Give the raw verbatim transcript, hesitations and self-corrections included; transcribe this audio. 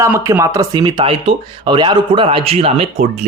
ಮಾತ್ರ ಸೀಮಿತ ಆಯಿತು. ಅವ್ರು ಯಾರು ಕೂಡ ರಾಜೀನಾಮೆ ಕೊಡ್ಲಿ.